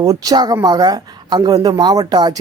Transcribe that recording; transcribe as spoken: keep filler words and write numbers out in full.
உற்சாகமாக அங்கு வந்து மாவட்ட ஆட்சியர்.